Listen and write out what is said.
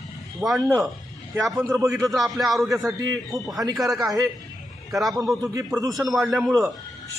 वाढणं हे आपण जर बघितलं तर आपल्या आरोग्यासाठी खूप हानिकारक आहे. कारण आपण बघतो की प्रदूषण वाढल्यामुळं.